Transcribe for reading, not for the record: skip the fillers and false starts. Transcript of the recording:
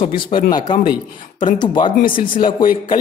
पर नाकाम रही, परंतु बाद में सिलसिला को एक कल्ट।